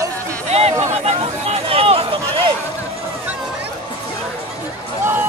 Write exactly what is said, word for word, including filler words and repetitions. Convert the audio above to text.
Hey, komm mal bei uns raus!